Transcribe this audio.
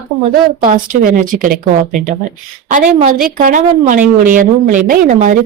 பார்க்கும்போது ஒரு positive energy கிடைக்கும் அப்படின்ற மாதிரி. அதே மாதிரி கணவன் மனைவியுடைய ரூம்லயுமே இந்த மாதிரி.